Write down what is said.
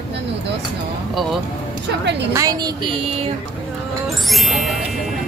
Na noodles, no? Oo. Siyempre, linis. Hi, Nikki!